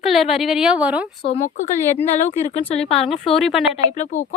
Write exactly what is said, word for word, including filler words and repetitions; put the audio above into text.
Colour வரி வரியாக வரும். ஸோ மொக்குகள் எந்த அளவுக்கு இருக்குன்னு சொல்லி பாருங்கள். ஃப்ளோரி பண்டா டைப்பில் பூக்கும்.